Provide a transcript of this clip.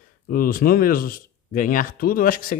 Os números, ganhar tudo, eu acho que você